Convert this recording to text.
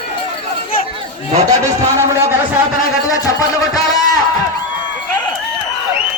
మొదటి స్థానంలో కొనసాగుతున్న గట్టిగా చప్పట్లు కొట్టాలా?